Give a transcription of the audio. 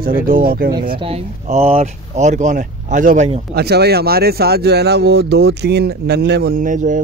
चलो दो मौके मिल गए। और कौन है? आ जाओ भाइयों। अच्छा भाई, हमारे साथ जो है ना वो 2-3 नन्हे मुन्ने जो है।